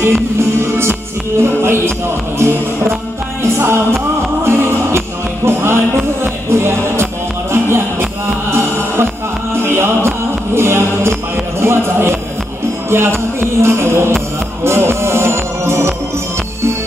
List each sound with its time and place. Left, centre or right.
0.0 s music: right
3.4 s music: right